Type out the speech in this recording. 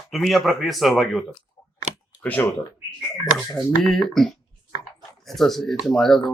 तुम्ही या प्रक्रियेत सहभागी होतात, कसे होतात? बरोबर आहे. मी याचं माझ्याजवळ.